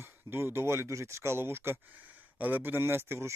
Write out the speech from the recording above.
Доволі дуже тяжка ловушка, але будемо нести вручну.